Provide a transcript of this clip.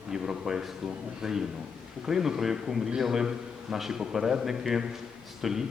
Європейську Україну. Україну, про яку мріяли наші попередники століття.